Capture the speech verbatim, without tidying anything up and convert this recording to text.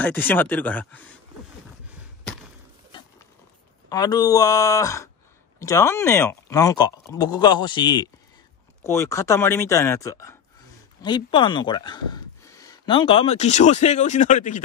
生えてしまってるから。あるわー。じゃああんねよ。なんか、僕が欲しい、こういう塊みたいなやつ。いっぱいあんの、これ。なんかあんまり希少性が失われてきた。